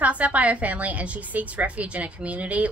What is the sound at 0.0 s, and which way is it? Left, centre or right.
A woman's voice, right.